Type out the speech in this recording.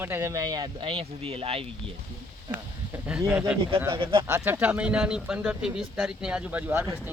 માટે જ અમે અહીંયા સુધી આવી ગયા છીએ. આ છઠ્ઠા મહિનાની 15 થી 20 તારીખની આજુબાજુ હાર્વેસ્ટિંગ.